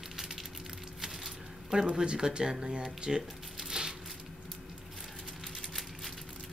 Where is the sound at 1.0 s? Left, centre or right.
Centre.